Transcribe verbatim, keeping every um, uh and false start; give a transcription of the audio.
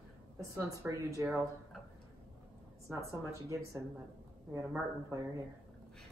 This one's for you, Gerald. It's not so much a Gibson, but we got a Martin player here.